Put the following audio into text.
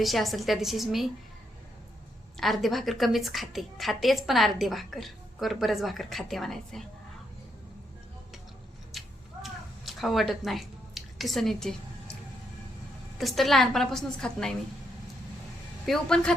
दिवशी असेल त्या दिवशीच मी अर्धी भाकर कमीच खाते, खातेच पण अर्धी भाकर, बरोबरच भाकर खाते म्हणायचं आहे. खाऊ वाटत नाही, किसन येते. तसं तर लहानपणापासूनच खात नाही मी, पिऊ पण खात.